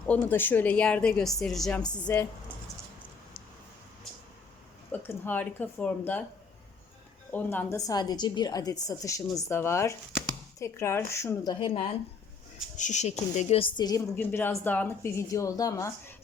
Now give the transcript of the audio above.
Onu da şöyle yerde göstereceğim size. Bakın harika formda. Ondan da sadece bir adet satışımız da var. Tekrar şunu da hemen şu şekilde göstereyim. Bugün biraz dağınık bir video oldu ama.